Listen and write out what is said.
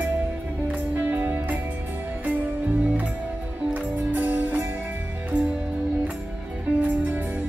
(no speech)